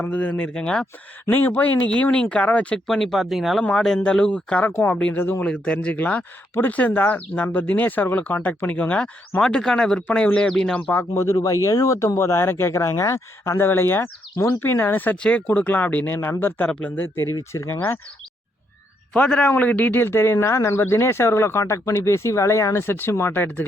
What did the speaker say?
கறந்ததுன்னு இருக்குங்க. நீங்கள் போய் இன்றைக்கி ஈவினிங் கறவை செக் பண்ணி பார்த்தீங்கனாலும் மாடு எந்த அளவுக்கு கறக்கும் அப்படின்றது உங்களுக்கு தெரிஞ்சுக்கலாம். பிடிச்சிருந்தா நண்பர் தினேஷ் அவர்களை காண்டாக்ட் பண்ணிக்கோங்க. மாட்டுக்கான விற்பனை விலை அப்படின்னு நம்ம பார்க்கும்போது ரூபாய் 79,000 கேட்குறாங்க. அந்த விலையை முன்பின் அனுசரிச்சே கொடுக்கலாம் அப்படின்னு நண்பர் தரப்புலேருந்து தெரிவிச்சிருக்காங்க. ஃபர்தராக உங்களுக்கு டீட்டெயில் தெரியும்னா நண்பர் தினேஷ் அவர்களை காண்டாக்ட் பண்ணி பேசி விலையை அனுசரித்து மாட்டை எடுத்துக்கலாம்.